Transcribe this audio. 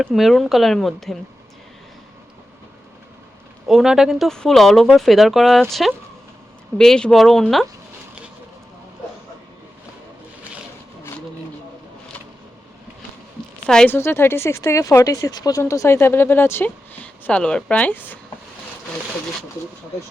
Maroon কালারের মধ্যে। ওড়নাটা কিন্তু ফুল all over feather করা আছে, বেশ বড় ওড়না। সাইজ হচ্ছে 36 থেকে 46 পর্যন্ত সাইজ অ্যাভেলেবেল আছে। সালোয়ার প্রাইস? প্রাইস থাকবে 2700।